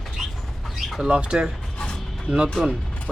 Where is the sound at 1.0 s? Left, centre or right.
Right.